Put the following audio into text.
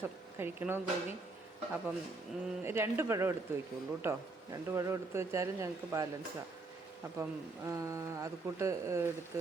കഴിക്കണമെന്ന് തോന്നി. അപ്പം 2 പഴം എടുത്ത് വയ്ക്കുള്ളൂ കേട്ടോ. 2 പഴം എടുത്ത് വെച്ചാലും ഞങ്ങൾക്ക് ബാലൻസാണ്. അപ്പം അത് കൂട്ട് എടുത്ത്.